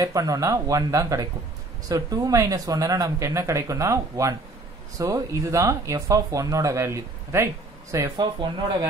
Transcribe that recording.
பண்ணோம்னா 1 தான் கிடைக்கும். ஸோ 2 மைனஸ் 1னா நமக்கு என்ன கிடைக்கும்னா 1. ஸோ இதுதான் எஃப் ஆஃப் ஒன்னோட value, right? So F of ஒன்னோட.